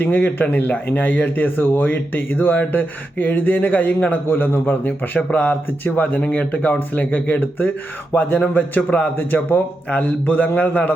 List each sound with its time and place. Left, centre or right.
0.0 s a man's voice: left